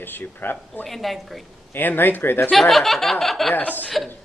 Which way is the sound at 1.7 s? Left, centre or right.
Left.